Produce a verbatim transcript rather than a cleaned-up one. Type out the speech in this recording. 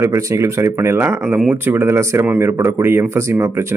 பிரச்சனைகளையும் சரி பண்ணிடலாம். அந்த மூச்சு விடுதலை சிரமம் ஏற்படக்கூடிய எம்ஃபசிமா பிரச்சனை.